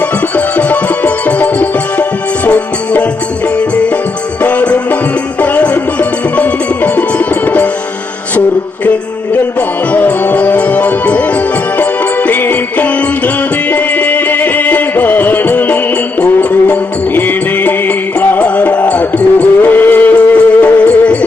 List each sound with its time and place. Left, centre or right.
0.3 s music: left
4.4 s music: left
9.3 s music: left